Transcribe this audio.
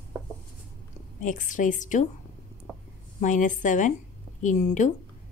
X raise to minus 7 into.